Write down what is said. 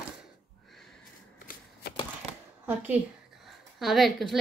Aquí. A ver, que os leo.